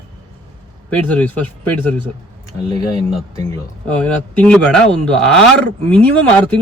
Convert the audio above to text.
Paid service, first paid service. ಅಲ್ಲಿಗೆ ಇನ್ನು 10 ತಿಂಗಳು. 10 ತಿಂಗಳು ಬೇಡ, ಒಂದು 6, ಮಿನಿಮಮ್ 6 ತಿಂಗಳು.